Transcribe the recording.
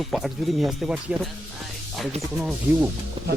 Part যদি নিয়ে আসতে পারছি, আরও যদি কোনো ভিউ।